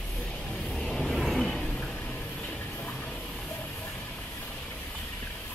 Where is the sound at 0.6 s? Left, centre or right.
Centre.